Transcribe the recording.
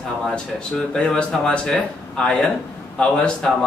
છે. શું, કઈ અવસ્થામાં છે? આયન અવસ્થામાં.